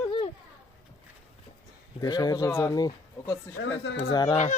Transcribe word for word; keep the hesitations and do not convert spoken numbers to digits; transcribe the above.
দেশের জন্য যারা।